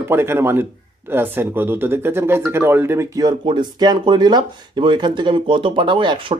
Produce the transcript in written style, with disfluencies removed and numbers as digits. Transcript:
এরপর এখানে মানি সেন্ড করে দেবো। তো দেখতে পাচ্ছেন গাইজ, এখানে অলরেডি আমি QR code scan করে নিলাম এবং এখান থেকে আমি কত পাঠাবো, 100।